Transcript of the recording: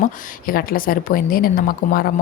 ఇక అట్లా సరిపోయింది. నిన్న మా కుమారమ్మ.